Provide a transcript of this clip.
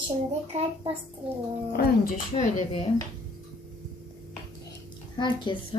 Şimdi kalp bastıralım. Önce şöyle bir herkes.